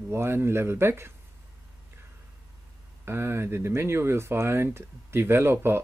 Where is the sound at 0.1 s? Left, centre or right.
Right.